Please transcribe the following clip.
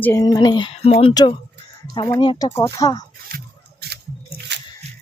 যে মানে মন্ত্র, এমনই একটা কথা।